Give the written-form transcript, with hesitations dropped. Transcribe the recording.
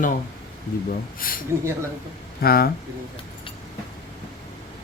No, di ba? Giniya lang to. Ha? Giniya.